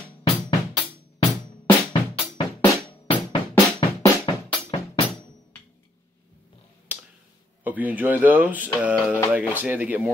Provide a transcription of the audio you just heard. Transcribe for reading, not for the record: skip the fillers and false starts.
Hope you enjoy those. Like I say, they get more